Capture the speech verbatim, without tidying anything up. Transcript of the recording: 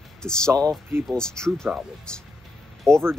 to solve people's true problems over.